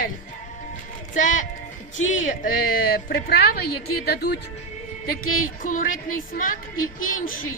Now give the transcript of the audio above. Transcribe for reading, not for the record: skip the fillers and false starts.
Це ті приправи, які дадуть такий колоритний смак і інший.